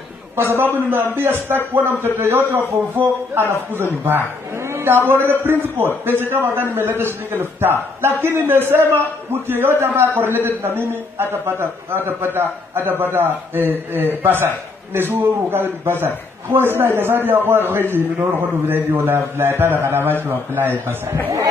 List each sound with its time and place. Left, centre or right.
0.4 s a man's voice: right
0.7 s a man's voice: right
2.0 s a man's voice: right